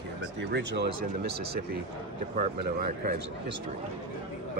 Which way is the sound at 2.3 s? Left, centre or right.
Right.